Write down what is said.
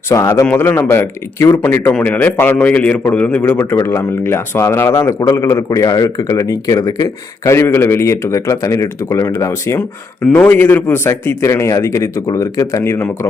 So அதை முதல்ல நம்ம க்யூர் பண்ணிட்டோம் அப்படின்னாலே பல நோய்கள் ஏற்படுவதிலிருந்து விடுபட்டு விடலாம் இல்லைங்களா? ஸோ அதனால தான் அந்த குடல்கள் இருக்கக்கூடிய அழுக்குகளை நீக்கிறதுக்கு, கழிவுகளை வெளியேற்றுவதற்கெல்லாம் தண்ணீர் எடுத்துக்கொள்ள வேண்டியது அவசியம். நோய் எதிர்ப்பு சக்தி திறனை அதிகரித்துக் கொள்வதற்கு தண்ணீர் நமக்கு